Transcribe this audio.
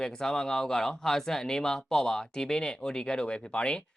ကစားသမား၅ဦးကတော့ဟာဇန်၊နေမာ၊ပေါ့ပါ၊ဒီဘေးနဲ့အိုဒီဂတ်တို့ပဲဖြစ်ပါတယ်။